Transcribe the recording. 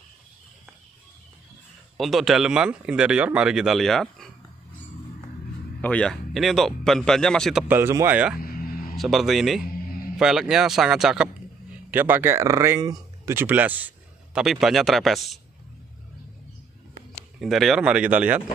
Untuk daleman interior mari kita lihat. Oh ya, ini untuk ban-bannya masih tebal semua ya. Seperti ini. Velgnya sangat cakep. Dia pakai ring 17, tapi banyak trepes. Interior mari kita lihat.